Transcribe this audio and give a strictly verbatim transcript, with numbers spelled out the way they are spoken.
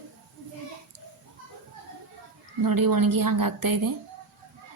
ನೋಡಿ, ಒಣಗಿ ಹಂಗೆ ಆಗ್ತಾಯಿದೆ.